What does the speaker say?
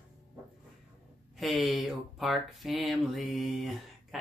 Hey, Oak Park family. Got